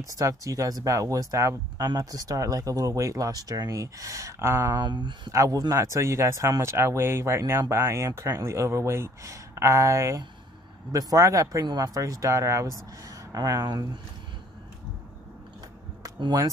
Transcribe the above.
To talk to you guys about was that I'm about to start like a little weight loss journey. I will not tell you guys how much I weigh right now, but I am currently overweight. Before I got pregnant with my first daughter, I was around